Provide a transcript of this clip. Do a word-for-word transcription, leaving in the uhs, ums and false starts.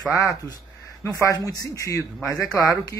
Fatos, não faz muito sentido. Mas é claro que